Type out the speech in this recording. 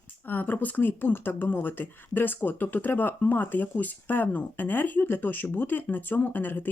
Пропускний пункт, так би мовити, дрес-код. Тобто треба мати якусь певну енергію для того, щоб бути на цьому енергетичному.